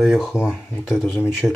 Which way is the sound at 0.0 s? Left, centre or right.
Centre.